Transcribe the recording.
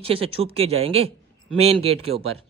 पीछे से छुप के जाएंगे मेन गेट के ऊपर।